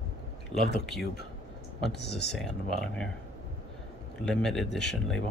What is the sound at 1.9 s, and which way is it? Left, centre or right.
Speech, left.